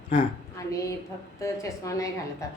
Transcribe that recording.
आणि फक्त चष्मा नाही घालत आता.